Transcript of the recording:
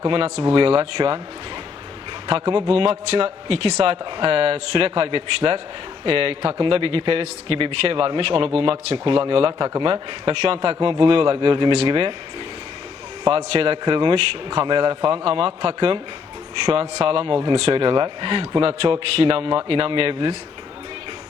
Takımı nasıl buluyorlar şu an? Takımı bulmak için 2 saat süre kaybetmişler. Takımda bir GPS gibi bir şey varmış. Onu bulmak için kullanıyorlar takımı. Ve şu an takımı buluyorlar gördüğümüz gibi. Bazı şeyler kırılmış, kameralar falan ama takım şu an sağlam olduğunu söylüyorlar. Buna çok kişi inanmayabilir.